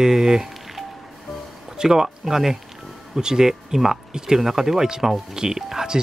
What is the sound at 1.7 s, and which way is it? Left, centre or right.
Speech, centre.